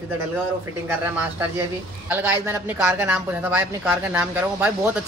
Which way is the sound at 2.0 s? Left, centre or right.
Centre.